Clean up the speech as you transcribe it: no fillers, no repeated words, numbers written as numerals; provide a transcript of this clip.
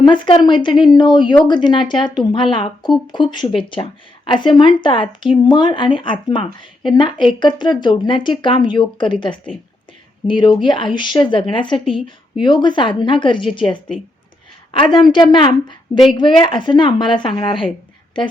नमस्कार मैत्रिणींनो, योग दिनाच्या तुम्हाला खूप खूप शुभेच्छा. असे म्हणतात की मन आणि आत्मा यांना एकत्र जोडण्याचे काम योग करीत असते. निरोगी आयुष्य जगण्यासाठी योग साधना गरजेची असते. आज आमच्या मॅम वेगवेगळ्या आसनं आम्हाला सांगणार आहेत. त्या.